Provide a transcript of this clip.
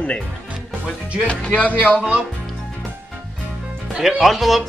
Unnamed. Wait, do you have the envelope? The envelope.